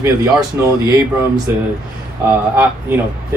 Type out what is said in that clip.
Me of the Arsenal, the Abrams, the you know,